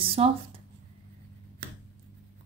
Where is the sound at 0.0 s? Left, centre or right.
Right.